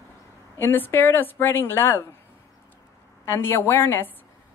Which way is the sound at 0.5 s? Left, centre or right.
Left.